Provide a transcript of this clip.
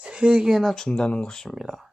3개나 준다는 것입니다.